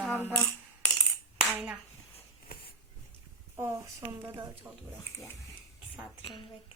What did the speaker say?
Aldım. Oyna. Oh, sonunda 4 oldu burası ya. 2 saattir onu bekliyorum.